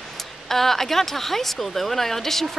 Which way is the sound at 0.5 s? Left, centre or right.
Centre.